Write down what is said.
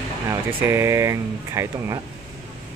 那我就先开动了。